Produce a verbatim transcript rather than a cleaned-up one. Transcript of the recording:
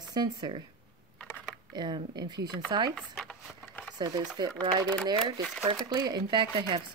Sensor um, infusion sites. So those fit right in there just perfectly. In fact, I have